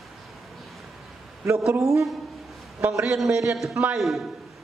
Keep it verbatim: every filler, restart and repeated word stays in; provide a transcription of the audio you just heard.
លោកគ្រូបង្រៀនមេរៀនថ្មី។